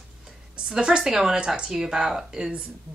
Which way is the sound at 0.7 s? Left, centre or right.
Centre.